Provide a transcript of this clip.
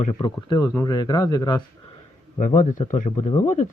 Вже прокрутило, знову вже якраз виводиться, теж буде виводити.